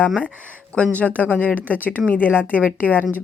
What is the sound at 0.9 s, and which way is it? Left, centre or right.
Speech, left.